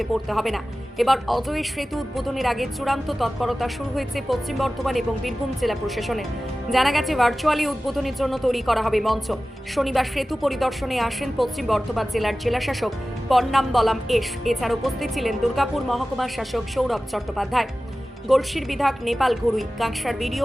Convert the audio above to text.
পড়তে হবে না। এবার অজয় সেতু উদ্বোধনের আগে চূড়ান্ত তৎপরতা শুরু হয়েছে পশ্চিম বর্ধমান এবং বীরভূম জেলা প্রশাসনের। জানা গেছে, ভার্চুয়ালি উদ্বোধনের জন্য তৈরি করা হবে মঞ্চ। শনিবার সেতু পরিদর্শনে আসেন পশ্চিম বর্ধমান জেলার জেলাশাসক পন্নামবলাম এস। এছাড়া উপস্থিত ছিলেন দুর্গাপুর মহকুমার শাসক সৌরভ চট্টোপাধ্যায়, গলসির বিধায়ক নেপাল ঘুরুই, কাঁকসার বিডিও।